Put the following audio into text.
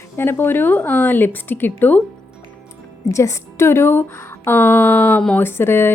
ഞാനിപ്പോൾ ഒരു ലിപ്സ്റ്റിക് ഇട്ടു, ജസ്റ്റ് ഒരു.